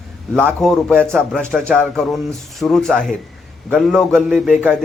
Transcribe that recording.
लाखो रुपयाचा भ्रष्टाचार करून सुरूच आहेत. गल्लोगल्ली बेकायदे.